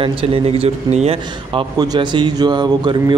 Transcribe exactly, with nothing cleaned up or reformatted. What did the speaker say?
Tension लेने की ज़रूरत नहीं है। आपको जैसे ही जो है वो गर्मी।